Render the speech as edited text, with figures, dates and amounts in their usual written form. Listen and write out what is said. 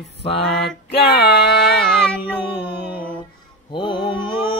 Fakanu.